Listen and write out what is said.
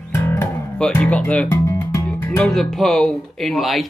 But you've got the pearl inlays.